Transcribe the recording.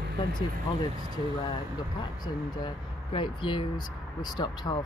Plenty of olives to look at and great views. We stopped half.